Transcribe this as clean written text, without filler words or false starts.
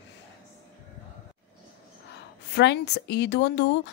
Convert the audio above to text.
Friends, ಇದು ಒಂದು.